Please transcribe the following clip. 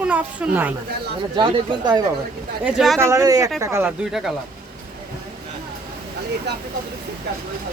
কোনো অপশন নাই। না না, মানে যা দেখবেন তাই পাবেন। এই যে কালারের একটা কালার, দুইটা কালার।